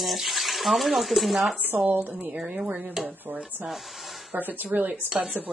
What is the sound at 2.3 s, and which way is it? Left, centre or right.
Speech, centre.